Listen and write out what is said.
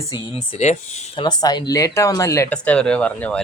സീൻസിൽ കാരണം ലേറ്റാ വന്നാൽ ലേറ്റസ്റ്റ് വരെ പറഞ്ഞ പോലെ.